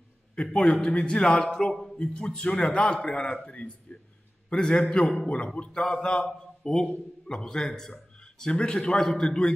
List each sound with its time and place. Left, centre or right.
0.4 s a man's voice: centre